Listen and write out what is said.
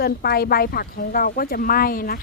กินไปใบผักของเราก็จะไหม้นะคะ